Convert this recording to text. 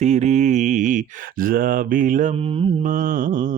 జాబిలమ్మ.